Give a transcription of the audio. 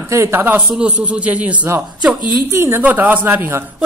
可以达到输入输出接近的时候，就一定能够达到生态平衡。为